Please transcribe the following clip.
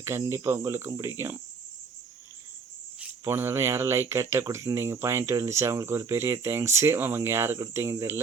கண்டிப்பாக உங்களுக்கும் பிடிக்கும். போன தடவை யாரும் லைக் கரெக்டாக கொடுத்துருந்தீங்க, பாயிண்ட் வந்துச்சு, அவங்களுக்கு ஒரு பெரிய thanks. அவங்க யார் கொடுத்தீங்கன்னு தெரில.